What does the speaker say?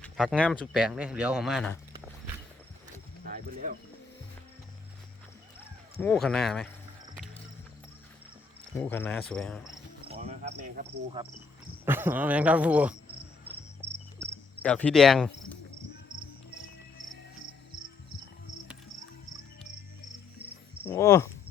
ผักงามสุดแปลงเนี่ยเลี้ยวออกมานะ ตายไปแล้ว โอ้ขนาดไหมโอ้ขนาดสวยฮะ ของนะครับแมงครับภูครับ อ๋อแมงทับพลูกับพี่แดง โอ้